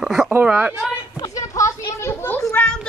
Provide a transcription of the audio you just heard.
All right. No, he's going to pass me one of the balls. Look around.